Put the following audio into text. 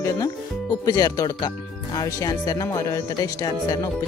ഒന്ന് ഉപ്പ് ചേർത്ത് കൊടുക്കാം. ആവശ്യാനുസരണം ഓരോരുത്തരുടെ ഇഷ്ടാനുസരണം ഉപ്പ്.